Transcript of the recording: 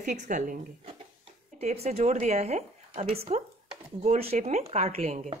Fix कर लेंगे। Tape से जोड़ दिया है। अब इसको गोल शेप में काट लेंगे।